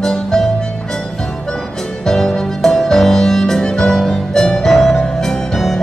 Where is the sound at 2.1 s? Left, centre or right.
Centre.